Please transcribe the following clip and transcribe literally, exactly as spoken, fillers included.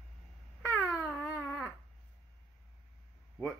What?